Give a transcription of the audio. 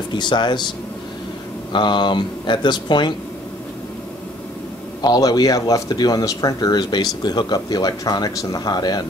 Size. At this point, all that we have left to do on this printer is basically hook up the electronics and the hot end.